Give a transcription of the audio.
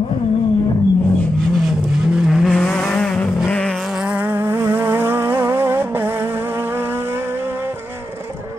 (no speech)